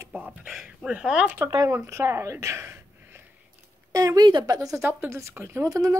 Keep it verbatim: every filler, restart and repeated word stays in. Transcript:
Bob. We have to go inside. And we the better stop the discussion within the.